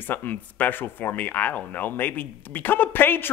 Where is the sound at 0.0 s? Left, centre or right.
Left.